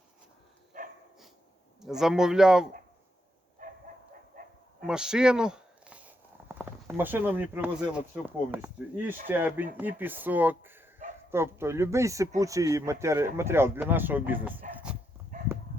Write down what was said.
Замовляв машину. Машина мені привозила все повністю. І щебінь, і пісок. Тобто любий сипучий матеріал для нашого бізнесу.